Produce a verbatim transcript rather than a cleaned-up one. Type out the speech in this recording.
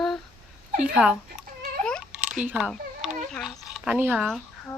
কি খাও? কি খাও? পানি খাও।